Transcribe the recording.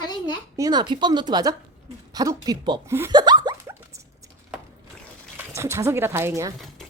아니네. 이은아, 비법 노트 맞아? 바둑 비법. 참 자석이라 다행이야.